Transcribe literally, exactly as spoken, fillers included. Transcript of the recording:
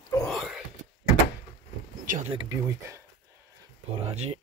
Och, dziadek Buick poradzi.